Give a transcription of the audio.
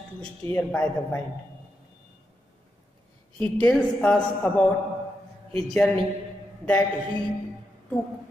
To steer by the wind. He tells us about his journey that he took.